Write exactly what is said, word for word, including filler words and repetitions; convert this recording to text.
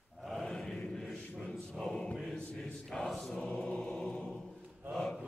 An Englishman's home is his castle. A